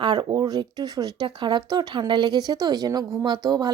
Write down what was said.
আর ওর একটু শরীরটা খারাপ তো, ঠান্ডা লেগেছে তো, ওই জন্য ঘুমাতেও ভালো।